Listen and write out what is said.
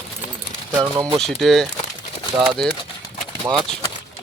13 নম্বর সিটে দাদাদের মাছ।